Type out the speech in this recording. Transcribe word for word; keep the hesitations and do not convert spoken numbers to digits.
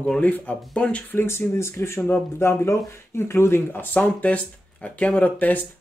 I'm gonna leave a bunch of links in the description down below, including a sound test, a camera test,